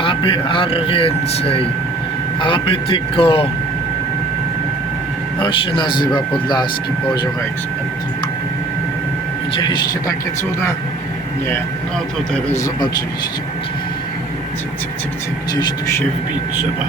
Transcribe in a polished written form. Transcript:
Aby ar więcej, aby tylko. To się nazywa podlaski poziom ekspert. Widzieliście takie cuda? Nie. No to teraz zobaczyliście. Cyk, cyk, cyk, cyk. Gdzieś tu się wbić trzeba.